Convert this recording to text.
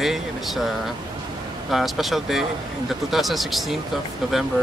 It is a special day in the 2016th of November.